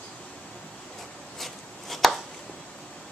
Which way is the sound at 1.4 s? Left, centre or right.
Centre.